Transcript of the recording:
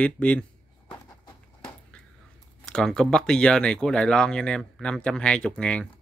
Philippines. Còn con Tiger này của Đài Loan nha anh em, 520 ngàn.